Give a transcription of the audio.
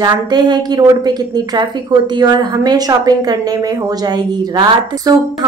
जानते हैं कि रोड पे कितनी ट्रैफिक होती है और हमें शॉपिंग करने में हो जाएगी रात। सो।